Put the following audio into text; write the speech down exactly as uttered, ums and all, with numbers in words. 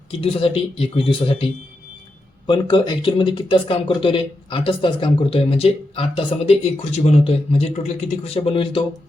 किती दिवसासाठी? एकवीस दिवसासाठी. पण क ॲक्च्युअलमध्ये किती तास काम करतोय रे? आठच तास काम करतोय. म्हणजे आठ तासामध्ये एक खुर्ची बनवतोय. म्हणजे टोटल किती खुर्च्या बनवेल तो?